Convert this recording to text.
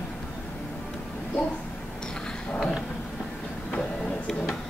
Yes. All right. Then it's a